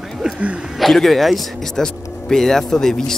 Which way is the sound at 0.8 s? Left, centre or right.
Centre.